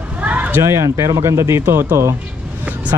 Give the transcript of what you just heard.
Giant, pero maganda dito ito.